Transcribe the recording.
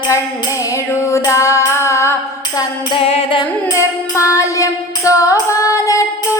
കണ്ണെഴുതാ. സന്തതം നിർമാല്യം സോപാനത്തു.